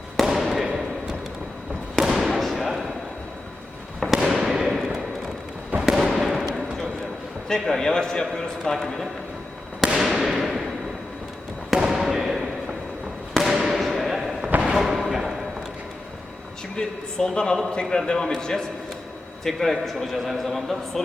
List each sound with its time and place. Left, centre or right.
0.2 s fireworks: centre
2.1 s fireworks: centre
4.0 s fireworks: centre
4.4 s a sound: centre
5.7 s fireworks: right
6.1 s fireworks: centre
7.4 s a man's voice: centre
9.8 s fireworks: centre
11.7 s a sound: centre
13.3 s fireworks: centre
14.8 s a sound: centre
16.7 s a man's voice: centre